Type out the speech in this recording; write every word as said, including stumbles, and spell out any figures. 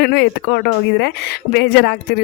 ಎತ್ಕೊಂಡು ಹೋಗಿದ್ರೆ ಬೇಜಾರಾಗ್ತಿರ್ಲಿಲ್ಲ.